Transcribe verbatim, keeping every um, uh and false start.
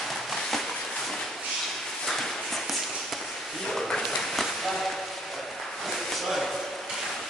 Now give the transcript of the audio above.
Vier. Drei. Zwei.